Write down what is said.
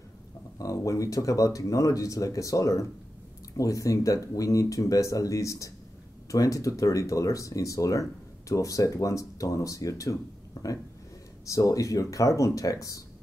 When we talk about technologies like a solar, we think that we need to invest at least $20 to $30 in solar to offset 1 ton of CO2, right? So if your carbon tax